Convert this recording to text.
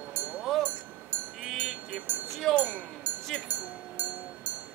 以及众执事。